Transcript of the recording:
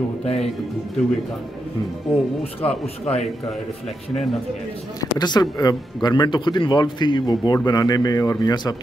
होता है एक डूबते हुए का, वो उसका एक रिफ्लेक्शन है, नथिंग एल्स। अच्छा सर, गवर्नमेंट तो खुद इन्वॉल्व थी वो बोर्ड बनाने में और मियाँ साहब।